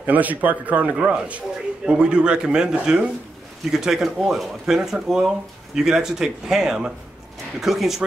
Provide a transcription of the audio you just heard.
Unless you park your car in the garage. What we do recommend to do, you could take an oil, a penetrant oil. You could actually take Pam, the cooking spray.